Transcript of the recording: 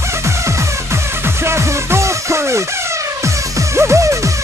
Sounds of the North Crew. Woohoo!